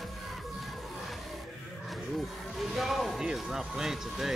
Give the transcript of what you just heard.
Ooh, he is not playing today.